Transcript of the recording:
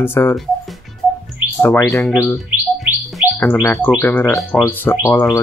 Sensor, the wide angle and the macro camera also all are.